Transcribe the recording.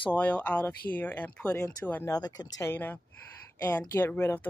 Soil out of here and put into another container and get rid of the